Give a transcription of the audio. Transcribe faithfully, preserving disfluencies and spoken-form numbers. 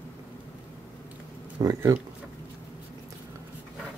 There we go.